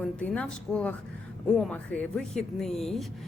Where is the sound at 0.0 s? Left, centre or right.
Centre.